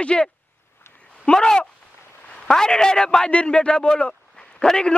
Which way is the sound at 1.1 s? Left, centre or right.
Centre.